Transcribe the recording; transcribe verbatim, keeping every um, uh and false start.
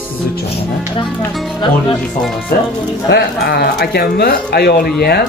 Siz uchun mana. Rahmat. O'g'lingiz sovg'asi. Va a, akamni ayoliga ham.